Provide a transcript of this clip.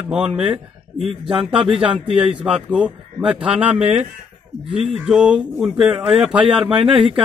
भवन में, जनता भी जानती है इस बात को। मैं थाना में जी जो उन पे FIR मैंने ही।